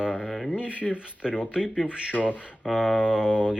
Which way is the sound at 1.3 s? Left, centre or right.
Centre.